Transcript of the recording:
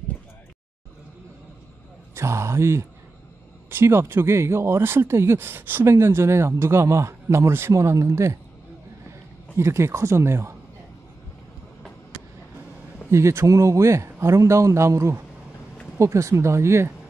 자, 이 집 앞쪽에 이게 어렸을 때 이게 수백 년 전에 누가 아마 나무를 심어놨는데 이렇게 커졌네요. 이게 종로구의 아름다운 나무로 뽑혔습니다. 이게.